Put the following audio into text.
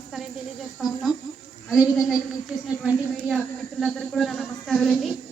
నమస్కారం తెలియజేస్తా ఉన్నాం. అదేవిధంగా ఇక్కడ ఇచ్చేసినటువంటి మీడియా మిత్రులందరికీ కూడా నా నమస్కారాలండి.